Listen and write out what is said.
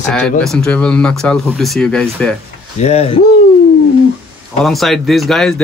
At Best and Travel Naxal. Hope to see you guys there. Yeah. Woo! Alongside these guys,